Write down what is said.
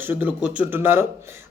పరిశుద్ధులు కూర్చుంటున్నారో.